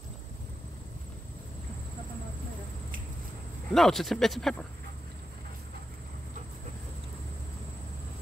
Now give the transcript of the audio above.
Pepper, not tomato. No, it's a pepper.